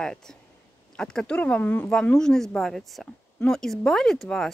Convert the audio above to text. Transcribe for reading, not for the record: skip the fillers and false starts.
От которого вам нужно избавиться. Но избавит вас.